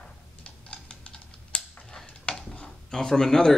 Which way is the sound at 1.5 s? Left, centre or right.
Left.